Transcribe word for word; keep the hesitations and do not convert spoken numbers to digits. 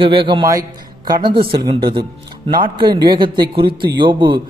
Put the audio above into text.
வேகமாய் கடந்து செல்கின்றது. நாட்களின் வேகத்தை குறித்து யோபு.